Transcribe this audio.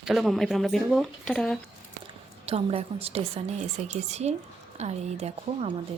চলো মাম্মা, এবার আমরা বেরোবো, টাটা। তো আমরা এখন স্টেশনে এসে গেছি, আর এই দেখো আমাদের।